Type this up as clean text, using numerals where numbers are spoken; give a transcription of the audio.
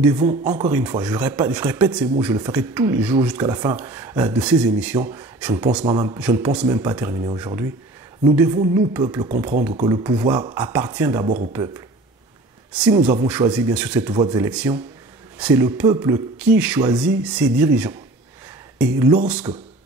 Devons, encore une fois, je répète ces mots, je le ferai tous les jours jusqu'à la fin de ces émissions. Je ne pense même pas terminer aujourd'hui. Nous devons, nous, peuple, comprendre que le pouvoir appartient d'abord au peuple. Si nous avons choisi, bien sûr, cette voie des élections, c'est le peuple qui choisit ses dirigeants. Et lorsque